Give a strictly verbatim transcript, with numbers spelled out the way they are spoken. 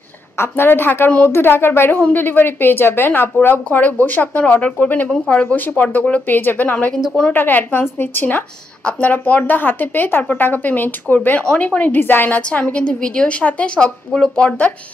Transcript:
আপনারা ঢাকার মধ্যে, ঢাকার বাইরে হোম ডেলিভারি পেয়ে যাবেন। আপুরা ঘরে বসে আপনারা অর্ডার করবেন এবং ঘরে বসে পর্দাগুলো পেয়ে যাবেন। আমরা কিন্তু কোনো টাকা অ্যাডভান্স নিচ্ছি না। আপনারা পর্দা হাতে পেয়ে তারপর টাকা পেমেন্ট করবেন। অনেক অনেক ডিজাইন আছে, আমি কিন্তু ভিডিওর সাথে সবগুলো পর্দার।